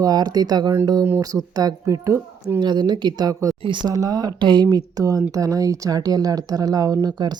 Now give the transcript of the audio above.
ಆರತಿ ತಗೊಂಡು ಮೂರು ಸುತ್ತಾಕ್ಬಿಟ್ಟು ಅದನ್ನು ಕಿತ್ತಾಕೋದು. ಈ ಸಲ ಟೈಮ್ ಇತ್ತು ಅಂತಾನ ಈ ಚಾಟಿಯಲ್ಲಿ ಆಡ್ತಾರಲ್ಲ, ಅವ್ರನ್ನ ಕರ್ಸಿ.